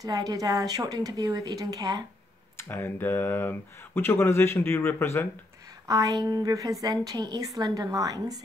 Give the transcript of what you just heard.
Today I did a short interview with Edencare. And which organization do you represent? I'm representing East London Lines.